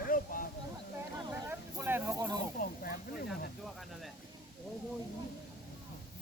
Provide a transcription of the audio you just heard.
ผู้แลนเขาก็ถูก กันนั่นแหละ